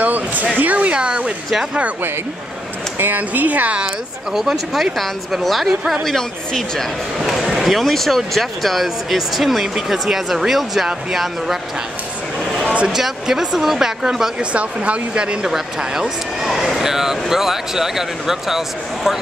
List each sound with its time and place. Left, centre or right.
0.0 s a sound: right
0.6 s speech: right
0.9 s speech: centre
3.0 s speech: right
4.3 s speech: centre
6.0 s speech: centre
7.2 s speech: centre
12.9 s speech: centre
14.4 s speech: right
16.4 s speech: centre